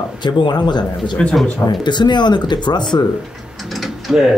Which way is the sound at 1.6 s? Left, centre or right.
Left.